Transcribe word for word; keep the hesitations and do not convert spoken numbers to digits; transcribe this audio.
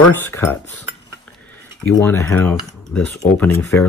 Coarse cuts, you want to have this opening fairly.